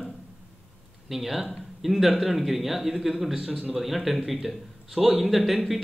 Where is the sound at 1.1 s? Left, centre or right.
Centre.